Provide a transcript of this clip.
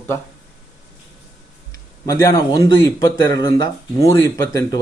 ಮಧ್ಯಾಹ್ನ 1:22ರಿಂದ 3:28.